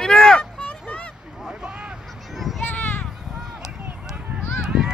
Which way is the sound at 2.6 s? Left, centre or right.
Left.